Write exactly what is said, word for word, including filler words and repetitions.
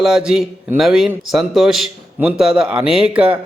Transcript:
ಬಾಲಾಜಿ, ನವೀನ್, ಸಂತೋಷ್ ಮುಂತಾದ ಅನೇಕ.